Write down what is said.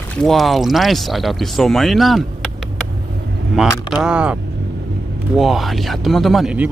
Wow, nice. Ada pisau mainan. Mantap. Wah, lihat teman-teman, ini.